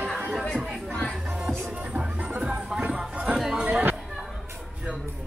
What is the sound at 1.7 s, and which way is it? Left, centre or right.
Music, right.